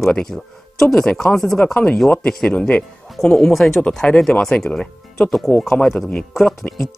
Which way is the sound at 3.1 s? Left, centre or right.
Centre.